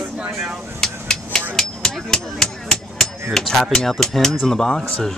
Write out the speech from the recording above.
They're tapping out the pins in the box. They're